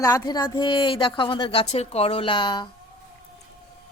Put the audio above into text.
রাধে রাধে। এই দেখো আমাদের গাছের করলা।